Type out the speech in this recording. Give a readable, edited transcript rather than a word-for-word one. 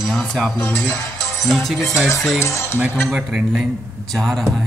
यहाँ से आप लोगों के नीचे के साइड से एक मैं कहूँगा ट्रेंड लाइन जा रहा है।